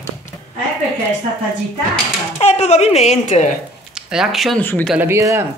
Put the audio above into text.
Perché è stata agitata. Probabilmente. Reaction subito alla birra.